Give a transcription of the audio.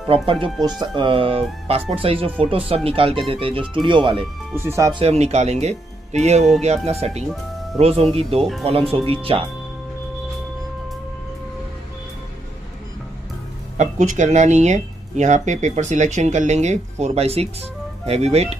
Proper जो passport size जो photo सब निकाल के देते हैं जो स्टूडियो वाले, उस हिसाब से हम निकालेंगे। तो ये हो गया अपना सेटिंग। रोज होंगी 2, कॉलम्स होगी 4। अब कुछ करना नहीं है, यहाँ पे पेपर सिलेक्शन कर लेंगे 4x6 heavy weight.